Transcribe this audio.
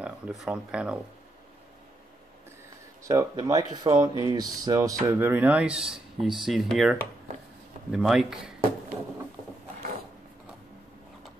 On the front panel. So the microphone is also very nice. You see it here, the mic.